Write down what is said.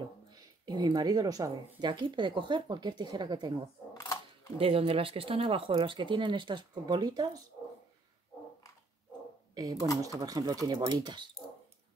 Y mi marido lo sabe. De aquí puede coger cualquier tijera que tengo. De donde las que están abajo, las que tienen estas bolitas. Bueno, esta por ejemplo tiene bolitas.